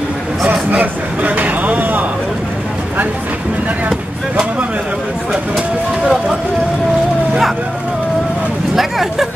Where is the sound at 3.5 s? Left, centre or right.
Right.